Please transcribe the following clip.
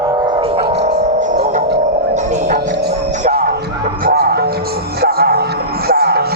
1, 2, 3, 4, 5, 6, 7.